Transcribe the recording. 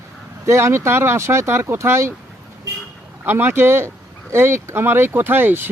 তে আমি তার আশায়, তার কথায় আমাকে আমার এই কথায়।